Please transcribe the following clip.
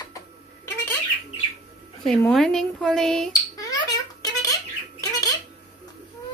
Say morning, Polly.